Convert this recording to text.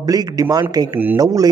Public demand કંઈક નવું લઈ.